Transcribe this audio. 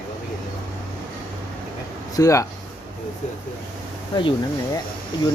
ว่าไม่เห็นเลยว่ะ เห็นไหม เสื้อ เออเสื้อ ก็อยู่นั่นแหละอยู่